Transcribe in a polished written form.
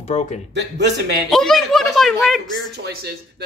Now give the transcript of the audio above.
Broken. Listen, man. Only one of my legs. Career choices.